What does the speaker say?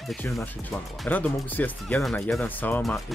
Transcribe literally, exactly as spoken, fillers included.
Većinu naših članova. Rado mogu sjesti jedan na jedan sa vama i